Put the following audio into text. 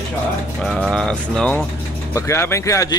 Ah, senão, pra criar bem criadinho.